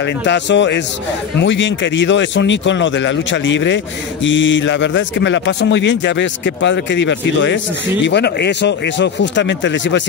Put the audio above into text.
Talentazo, es muy bien querido, es un ícono de la lucha libre y la verdad es que me la paso muy bien, ya ves qué padre, qué divertido es. Y bueno, eso justamente les iba a decir.